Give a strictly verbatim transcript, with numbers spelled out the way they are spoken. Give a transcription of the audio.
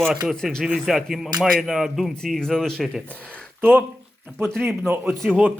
Оцих железяк і має на думці їх залишити, то потрібно оцього.